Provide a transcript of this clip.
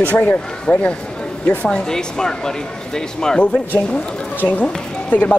It's right here, right here. You're fine. Stay smart, buddy. Stay smart. Moving, jingling, jingling. Thinking about.